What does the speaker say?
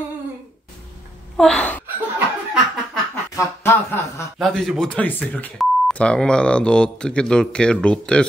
가, 가, 가, 가. 나도 이제 못하겠어 이렇게. 장만아, 너 어떻게 저렇게 롯데.